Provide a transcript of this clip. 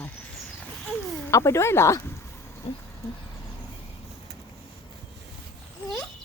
เอาไปด้วยเหรอ?